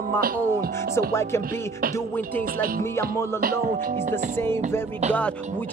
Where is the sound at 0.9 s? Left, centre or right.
Centre.